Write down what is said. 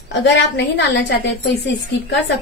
अगर आप नहीं डालना चाहते तो इसे स्किप कर सकते।